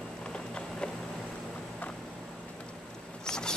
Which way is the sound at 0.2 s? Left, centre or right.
Centre.